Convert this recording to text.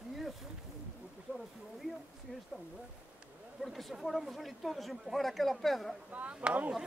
E eso, o tesoro se o había, sigue estando, eh? Porque se fóramos ali todos a empujar aquela pedra, Vamos.